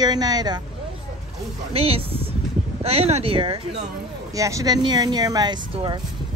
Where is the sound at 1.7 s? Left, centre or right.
Right.